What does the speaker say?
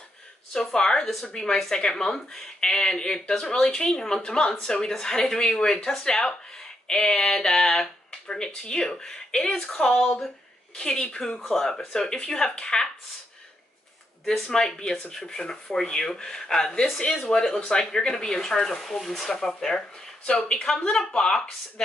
So far, this would be my second month, and it doesn't really change month to month, so we decided we would test it out and bring it to you. It is called KittyPoo Club. So if you have cats, this might be a subscription for you. This is what it looks like. You're going to be in charge of holding stuff up there. So it comes in a box.